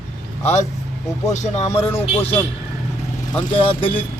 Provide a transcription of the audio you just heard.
आज उपोषण, आमरण उपोषण आमच्या या दलित.